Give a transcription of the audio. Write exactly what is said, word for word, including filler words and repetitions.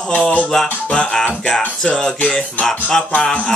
Whole lot, but I've got to get my pride.